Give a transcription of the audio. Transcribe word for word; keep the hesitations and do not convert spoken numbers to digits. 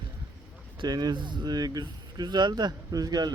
Deniz e, güzel de rüzgarlı.